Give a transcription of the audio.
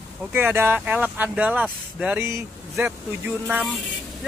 Oke, ada Elf Andalas dari Z76.